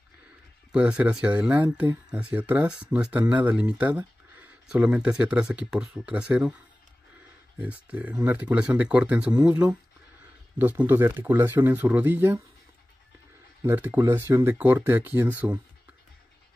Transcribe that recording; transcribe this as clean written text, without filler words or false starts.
Puede hacer hacia adelante, hacia atrás, no está nada limitada, solamente hacia atrás aquí por su trasero. Una articulación de corte en su muslo, dos puntos de articulación en su rodilla, la articulación de corte aquí en su